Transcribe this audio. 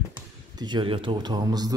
Digər yataq otağımızdır.